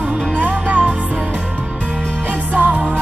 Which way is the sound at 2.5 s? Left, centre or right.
Right.